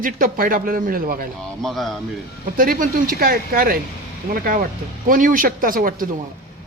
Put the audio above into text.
जी tough fight आपल्याला मिळेल बघायला. हा, मग काय मिळेल. पण तरी पण तुमची काय काय राहील, तुम्हाला काय वाटतं, कोण येऊ शकतं असं वाटतं तुम्हाला?